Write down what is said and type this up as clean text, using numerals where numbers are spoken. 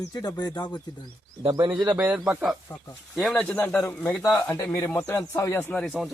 నుంచి 75 దాకా వచ్చిందండి. 70 నుంచి 75 పక్క. పక్క. ఏం నచ్చింది అంటారు మిగతా? అంటే మీరు మొత్తం ఎంత సాగు చేస్తున్నారు ఈ సంవత్సరం?